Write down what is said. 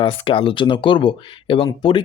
আজকে আলোচনা করব এবং।